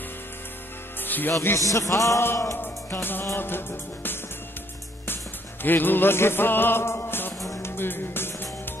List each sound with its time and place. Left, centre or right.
1.0 s music: left
1.7 s music: left
2.6 s music: left